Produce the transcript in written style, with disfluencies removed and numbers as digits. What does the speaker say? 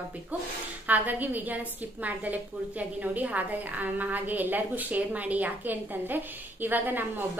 Topic. ಹಾಗಾಗಿ ವಿಡಿಯೋನ skip ಮಾಡ್ದಲೆ ಪೂರ್ತಿಯಾಗಿ ನೋಡಿ. ಹಾಗೆ ಎಲ್ಲರಿಗೂ ಶೇರ್ ಮಾಡಿ. ಯಾಕೆ ಅಂತಂದರೆ ಇವಾಗ ನಮ್ಮ ಒಬ್ಬ